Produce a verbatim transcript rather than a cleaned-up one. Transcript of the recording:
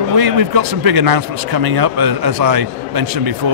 We, we've got some big announcements coming up, uh, as I mentioned before.